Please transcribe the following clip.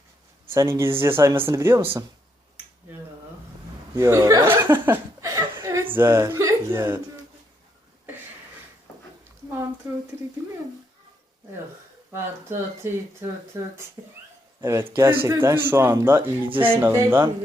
Sen İngilizce saymasını biliyor musun? Yok. Yok. Güzel, güzel. One, two, three bilmiyor musun? Yok. One, two, three, two, two, three. Evet, gerçekten şu anda İngilizce sınavından.